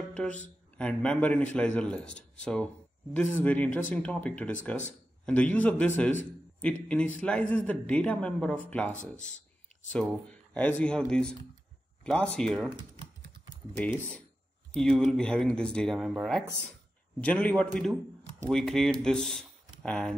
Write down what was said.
Constructors and member initializer list. So this is very interesting topic to discuss, and the use of this is it initializes the data member of classes. So as you have this class here, base, you will be having this data member x. Generally what we do, we create this and